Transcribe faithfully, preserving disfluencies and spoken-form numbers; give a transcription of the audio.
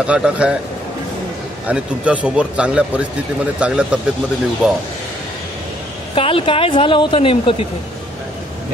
टकाटक आहे आणि तुमच्यासमोर चांगल्या परिस्थितीमध्ये, चांगल्या तब्येतमध्ये मी उभा आहो. काल काय झालं होतं नेमकं तिथे?